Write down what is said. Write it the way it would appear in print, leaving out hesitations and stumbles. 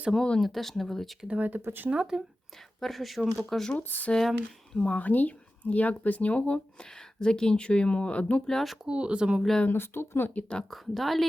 Замовлення теж невеличке. Давайте починати. Перше, що вам покажу, це магній. Як без нього? Закінчуємо одну пляшку, замовляю наступну і так далі.